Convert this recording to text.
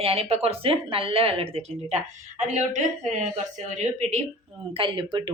ഞാനിപ്പോൾ കുറച്ച് നല്ല വെള്ളം എടുത്തിട്ടുണ്ട് കേട്ടോ. അതിലോട്ട് കുറച്ച് ഒരു പിടി കല്ലുപ്പ് ഇട്ട്.